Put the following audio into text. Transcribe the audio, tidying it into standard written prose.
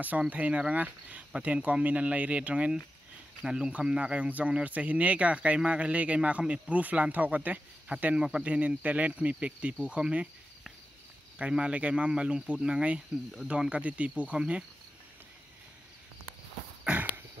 Son theina ranga Pathen kom mi nan lai ret rangin nan lungkham na ka yong zong ner se hine ka kaima ka le kaima khom improve lan thok te haten ma Pathen in talent mi pek ti pu khom he kaima le kaima malung put na ngai don ka ti ti pu khom he.